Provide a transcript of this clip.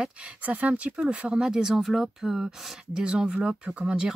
Ça fait un petit peu le format des enveloppes, comment dire,